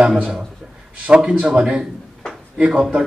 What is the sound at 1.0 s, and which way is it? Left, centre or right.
Speech, right.